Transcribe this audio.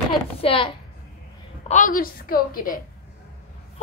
Headset. I'll just go get it.